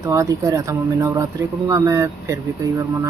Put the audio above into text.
तो आदि कह रहा था मम्मी नवरात्रि करूँगा मैं, फिर भी कई बार मना।